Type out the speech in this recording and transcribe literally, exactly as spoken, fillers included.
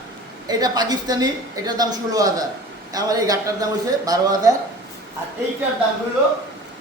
এটা পাকিস্তানি, এটার দাম ষোলো হাজার। আমার এই গাছটার দাম হচ্ছে বারো হাজার। আর এইটার দাম হলো।